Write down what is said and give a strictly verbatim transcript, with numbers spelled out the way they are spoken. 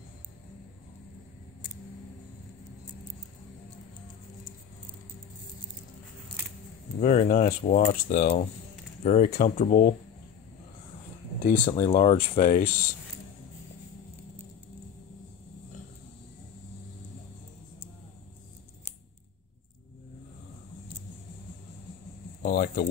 Very nice watch though. Very comfortable. Decently large face. I like the